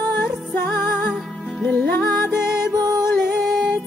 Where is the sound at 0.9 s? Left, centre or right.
Centre.